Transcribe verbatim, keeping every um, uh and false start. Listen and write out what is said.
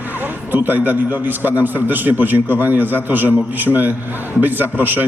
Tutaj Dawidowi składam serdecznie podziękowanie za to, że mogliśmy być zaproszeni.